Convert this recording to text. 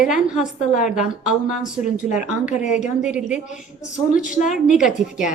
Gelen hastalardan alınan sürüntüler Ankara'ya gönderildi. Sonuçlar negatif geldi.